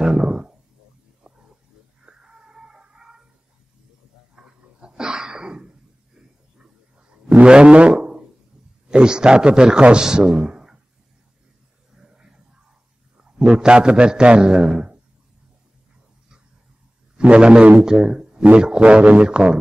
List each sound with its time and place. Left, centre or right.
0.0 s a sound: centre
1.3 s wild animals: right
2.0 s music: centre
4.4 s sneeze: centre
7.4 s a man's voice: right
7.9 s music: right
8.8 s a man's voice: right
11.9 s a sound: centre
13.2 s a man's voice: right
17.2 s a man's voice: right
17.7 s speech: centre
18.8 s speech: right
19.2 s a man's voice: right